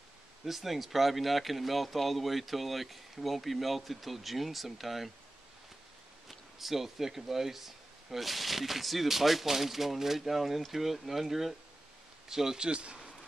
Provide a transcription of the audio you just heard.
This thing's probably not going to melt all the way till, like, it won't be melted till June sometime. It's so thick of ice. But you can see the pipelines going right down into it and under it. So it's just